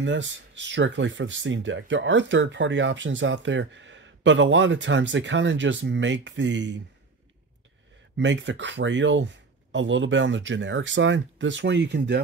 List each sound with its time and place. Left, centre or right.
0.0 s speech: right
8.2 s speech: right